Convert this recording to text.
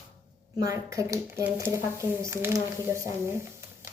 Marka, yani telif hakkı girmesin diye markayı göstermiyorum.